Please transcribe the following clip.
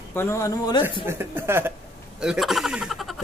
Paano, ano mo ulit? Ulit.